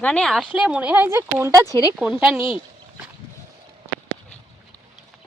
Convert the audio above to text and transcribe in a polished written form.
বাগানে আসলে মনে হয় যে কোনটা ছেড়ে কোনটা নেই।